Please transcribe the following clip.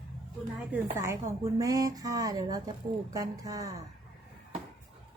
คุณนายตื่นสายของคุณแม่ค่ะ เดี๋ยวเราจะปลูกกันค่ะ